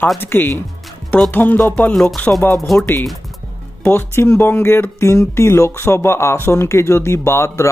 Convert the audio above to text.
আজকে প্রথম দফা লোকসভা ভোটে পশ্চিমবঙ্গের তিনটি লোকসভা আসনকে যদি বাদ